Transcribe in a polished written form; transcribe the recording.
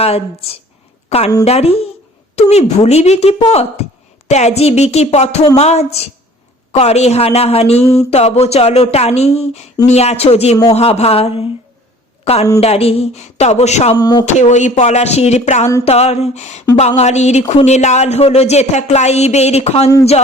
আজ কাণ্ডারি, তুমি ভুলিবে কি পথ, ত্যাজিবে কি পথ মাঝ? করে হানাহানি তব চলো টানি, নিয়াছ যে মহাভার। কাণ্ডারি, তব সম্মুখে ওই পলাশির প্রান্তর, বাঙালির খুনে লাল হলো যেথা ক্লাইভের খঞ্জর।